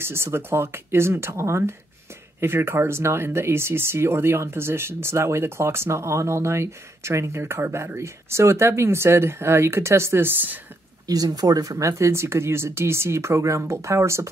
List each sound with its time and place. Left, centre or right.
0.0 s speech: right
11.1 s speech: right